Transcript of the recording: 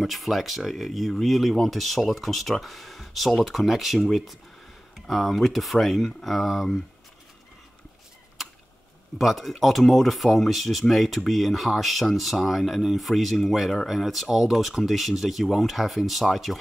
Much flex. You really want this solid connection with the frame. But automotive foam is just made to be in harsh sunshine and in freezing weather, and it's all those conditions that you won't have inside your